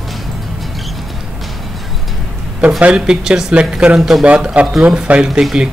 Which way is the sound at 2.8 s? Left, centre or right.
Centre.